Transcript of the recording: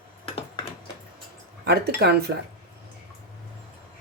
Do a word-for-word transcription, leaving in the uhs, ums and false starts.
அடுத்து கார்ன்ஃப்ளவர்.